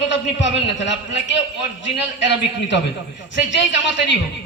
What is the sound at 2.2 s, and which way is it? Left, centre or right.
A man's voice, left.